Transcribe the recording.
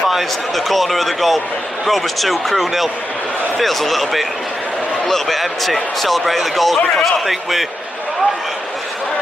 Finds the corner of the goal. Rovers 2, Crewe 0. Feels a little bit empty celebrating the goals because I think we.